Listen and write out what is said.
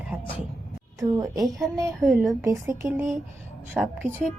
দেখাচ্ছি। তো এখানে হইলো বেসিক্যালি সব কিছুই।